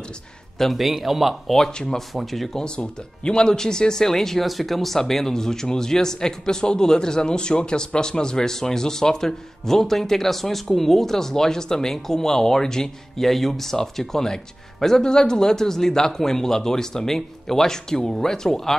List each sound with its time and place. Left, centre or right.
0.6 s a man's voice: centre
1.7 s speech: left
2.0 s a man's voice: centre
2.6 s speech: left
13.2 s speech: centre